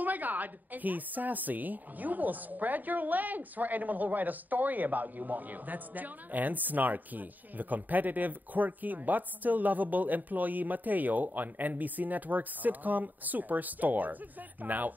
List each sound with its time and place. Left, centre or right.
0.0 s a woman's voice: right